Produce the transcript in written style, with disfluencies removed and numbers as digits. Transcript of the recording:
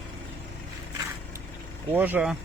Кожа.